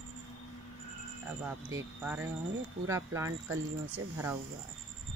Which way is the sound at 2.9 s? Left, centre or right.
Centre.